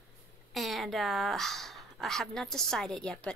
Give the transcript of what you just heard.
And I have not decided yet, but